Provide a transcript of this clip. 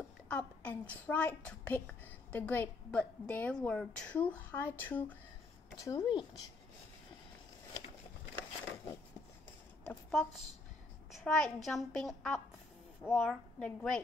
Up and tried to pick the grape, but they were too high to reach. The fox tried jumping up for the grape.